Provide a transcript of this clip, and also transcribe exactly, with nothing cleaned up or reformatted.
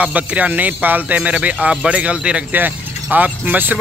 आप बकरियां नहीं पालते मेरे भाई, आप बड़ी गलती रखते हैं। आप मशवरा।